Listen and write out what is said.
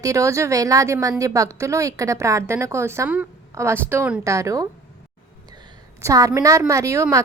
ప్రతిరోజు వేలాది మంది భక్తులు ఇక్కడ ప్రార్థన కోసం వస్తూ ఉంటారు. చార్మినార్ మరియు.